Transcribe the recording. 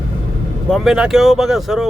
बॉम्बे नाक्यावर बघा सर्व.